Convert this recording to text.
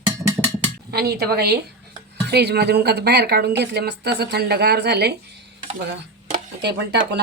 आणि इथं बघा, हे फ्रीजमधून का बाहेर काढून घेतले, मस्त असं थंडगार झालंय बघा. ते पण टाकून.